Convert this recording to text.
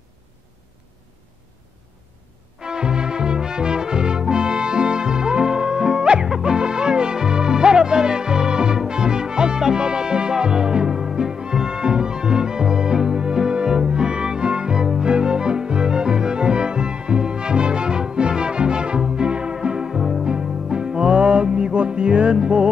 Para Pedrito, hasta como tú sabes. Amigo tiempo.